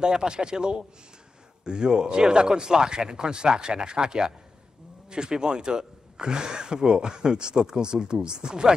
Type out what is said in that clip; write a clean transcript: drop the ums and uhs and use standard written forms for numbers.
Ja pas ka qellu? Jo. Xhevda Construction, a shka kja? Që shpi bojnë këtë? Po, qëta të konsultues.